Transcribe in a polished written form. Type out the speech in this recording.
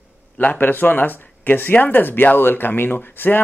Las personas que se han desviado del camino sean